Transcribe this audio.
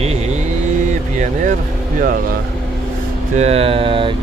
Pioner bu yog'i. Так.